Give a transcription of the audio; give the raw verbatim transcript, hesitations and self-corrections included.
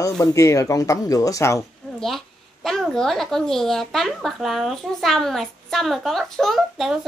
Ở bên kia là con tắm rửa sao? Dạ, tắm rửa là con về nhà tắm hoặc là xuống sông, mà xong rồi con xuống.